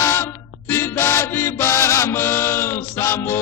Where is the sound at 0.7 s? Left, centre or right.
Left.